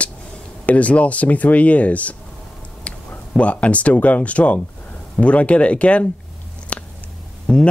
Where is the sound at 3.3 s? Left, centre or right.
Left.